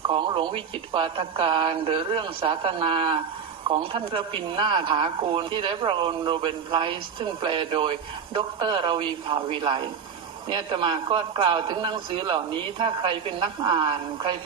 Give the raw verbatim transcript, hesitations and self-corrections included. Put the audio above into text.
ของหลวงวิจิตรวาทการหรือเรื่องสาธนาของท่านพระปินนาถากูลที่ได้รางวัลโนเบลไพรส์ซึ่งแปลโดยดรรวีภาวิไล เนี่ยอาตมาก็กล่าวถึงหนังสือเหล่านี้ถ้าใครเป็นนักอ่านใคร